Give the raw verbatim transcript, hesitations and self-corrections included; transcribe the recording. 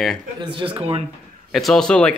It's just corn. It's also like